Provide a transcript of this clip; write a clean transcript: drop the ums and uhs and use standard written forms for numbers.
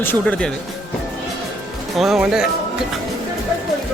Shoot എടുത്തത്. ഓന്റെ.